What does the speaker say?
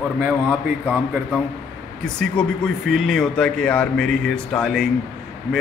और मैं वहाँ पे काम करता हूँ, किसी को भी कोई फील नहीं होता कि यार मेरी हेयर स्टाइलिंग।